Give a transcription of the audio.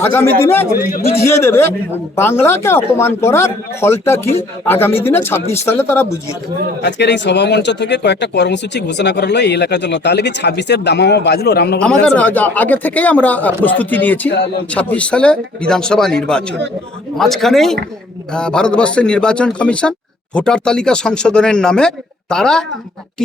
আগামী দিনে বুঝিয়ে দেবে বাংলাকে অপমান করার ফলটা কি, আগামী দিনে 26 সালে তারা বুঝিয়ে দেবে। আজকের এই সভা মঞ্চ থেকে কয়েকটা কর্মসূচি ঘোষণা করা হলো এই এলাকার জন্য, তাহলে কি 26-এর দামামা বাজলো রামনগর? আমাদের আগে থেকেই আমরা প্রস্তুতি নিয়েছি। 26 সালে বিধানসভা নির্বাচন, মাঝখানেই ভারতবর্ষের নির্বাচন কমিশন ভোটার তালিকা সংশোধনের নামে তারা।